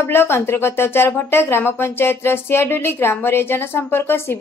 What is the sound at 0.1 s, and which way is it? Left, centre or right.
Speech, left.